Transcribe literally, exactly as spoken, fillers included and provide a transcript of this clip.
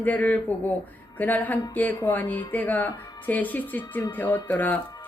데를 보고 그날 함께 거하니 때가 제십 시쯤 되었더라.